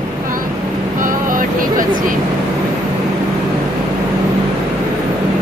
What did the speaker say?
ହଁ, ଠିକ୍ ଅଛି।